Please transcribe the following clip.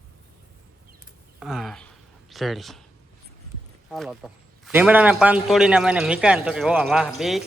હા, રેડી. હાલો તો લીમડાના પાન તોડીને મને મીકાય ને તો કે વાહ વાહ બે.